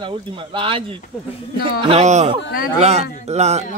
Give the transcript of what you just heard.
La última, la Angie. No. No, la.